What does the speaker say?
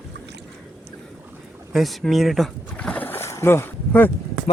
Guys മീൻ കേട്ടോ.